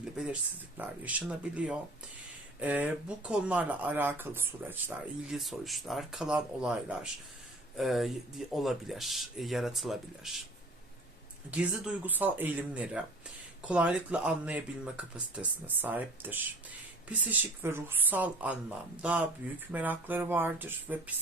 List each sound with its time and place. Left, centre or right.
0.0 s speech: centre
11.5 s speech: centre